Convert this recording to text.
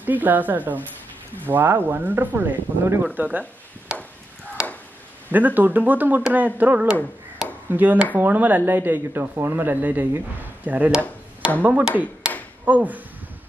ഈ ഗ്ലാസ് കേട്ടോ, വാ വണ്ടർഫുള്ളേ. ഒന്നുകൂടി കൊടുത്തു നോക്കാം. ഇതെന്താ തൊട്ടുമ്പോത്തും പൊട്ടണേ? എത്ര ഉള്ളൂ. എനിക്ക് തോന്നുന്നു ഫോണുമലല്ലായിട്ടായിരിക്കും കേട്ടോ, ഫോണുമലല്ലായിട്ടായിരിക്കും, എനിക്കറിയില്ല. സംഭവം പൊട്ടി. ഓ.